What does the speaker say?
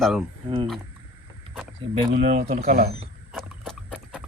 দারুণ। বেগুনের মতন কালার।